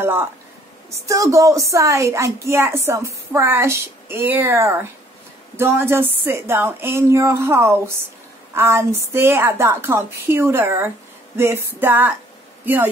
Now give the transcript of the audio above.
A lot. Still go outside and get some fresh air. Don't just sit down in your house and stay at that computer with that, you know,